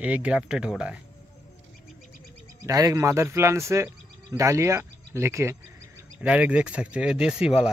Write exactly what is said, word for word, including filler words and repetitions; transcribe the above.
ये ग्राफ्टेड हो रहा है। Direct mother plant से डालिया लेके डायरेक्ट देख सकते हैं, ये देसी वाला।